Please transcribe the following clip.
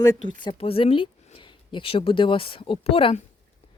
Плетуться по землі. Якщо буде у вас опора,